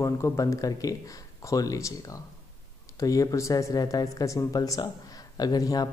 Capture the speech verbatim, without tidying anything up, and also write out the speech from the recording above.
Phone को बंद करके खोल लीजिएगा। तो ये प्रोसेस रहता है इसका सिंपल सा। अगर यहाँ।